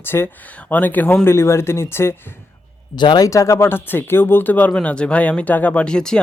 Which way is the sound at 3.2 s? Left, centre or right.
Left.